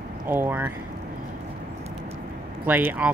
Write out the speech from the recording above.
Or play